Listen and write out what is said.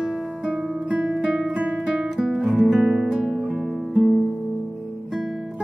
(no speech)